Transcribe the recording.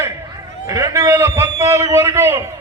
2014 వరకు.